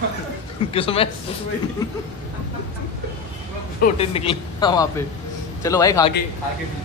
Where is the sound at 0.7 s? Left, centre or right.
Centre.